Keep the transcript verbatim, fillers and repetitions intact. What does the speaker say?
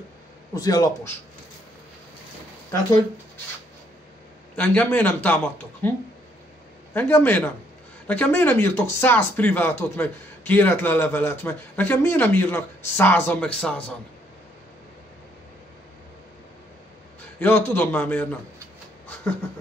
Az ilyen lapos. Tehát, hogy engem miért nem támadtok? Hm? Engem miért nem? Nekem miért nem írtok száz privátot, meg kéretlen levelet, meg nekem miért nem írnak százan, meg százan? Ja, tudom már miért nem.